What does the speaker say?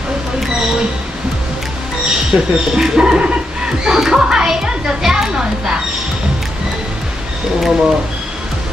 ほいほいほい。そこ入るんとちゃうのにさ。そのまま。